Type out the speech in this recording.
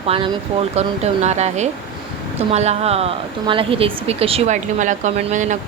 पानं मी फोल्ड करून ठेवणार आहे. तुम्हाला ही रेसिपी कशी वाटली मला कमेंटमध्ये नक्की.